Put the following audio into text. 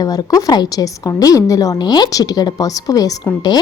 వరకు ఫ్రై చేసుకోండి. ఇందులోనే చిటికెడు పసుపు వేసుకుంటే